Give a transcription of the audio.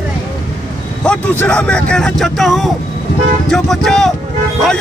और दूसरा मैं कहना चाहता हूँ, जो बच्चा आज।